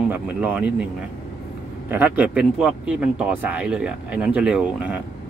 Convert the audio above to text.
แบบเหมือนรอนิดนึงนะ แต่ถ้าเกิดเป็นพวกที่มันต่อสายเลยอ่ะไอ้นั้นจะเร็วนะฮะ